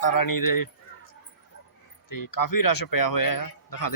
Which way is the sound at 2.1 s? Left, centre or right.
Left.